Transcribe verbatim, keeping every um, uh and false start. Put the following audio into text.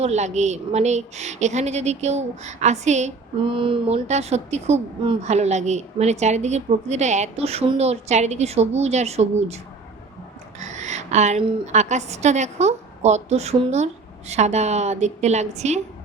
লাগে। মানে এখানে যদি কেউ আসে, মনটা সত্যি খুব ভালো লাগে। মানে চারিদিকে প্রকৃতিটা এত সুন্দর, চারিদিকে সবুজ আর সবুজ। আর আকাশটা দেখো কত সুন্দর সাদা দেখতে লাগছে।